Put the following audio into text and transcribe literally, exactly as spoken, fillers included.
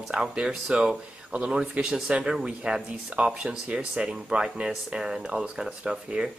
Out there. So on the notification center we have these options here, setting brightness and all those kind of stuff here.